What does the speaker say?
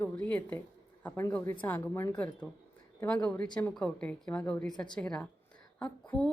गौरी येते, आपण गौरीचं आगमन करतो, तेव्हा गौरीचे मुखवटे किंवा गौरीचा चेहरा हा खूप.